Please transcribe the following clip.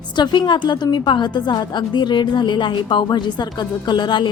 Stuffing आतला तुम्ही पाहतच आहात, अगदी रेड झालेला आहे, पावभाजीसारखा कलर आलेला.